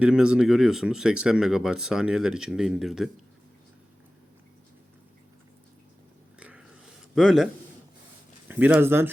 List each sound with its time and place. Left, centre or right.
0.0 s speech: centre
6.4 s a sound: centre
7.2 s speech: centre